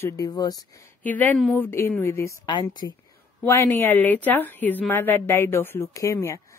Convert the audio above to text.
To divorce. He then moved in with his auntie. 1 year later, his mother died of leukemia.